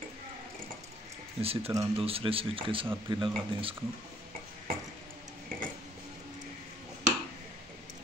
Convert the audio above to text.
इसी तरह दूसरे स्विच के साथ भी लगा दें इसको।